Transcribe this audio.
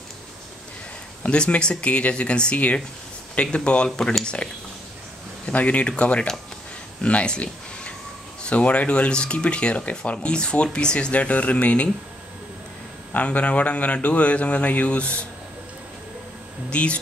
And this makes a cage, as you can see it. Take the ball, put it inside. Okay, now you need to cover it up nicely. So what I do, I'll just keep it here, okay, for a moment. These four pieces that are remaining, what I'm gonna do is I'm gonna use these.